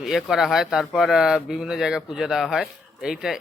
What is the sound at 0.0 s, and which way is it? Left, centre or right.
A man's voice, centre.